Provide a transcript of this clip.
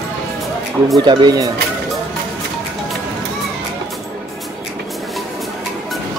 Bumbu cabenya.